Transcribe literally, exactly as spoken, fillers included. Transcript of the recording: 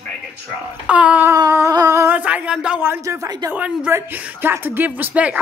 Megatron. Oh, I am the one to fight the hundred. Got to give respect.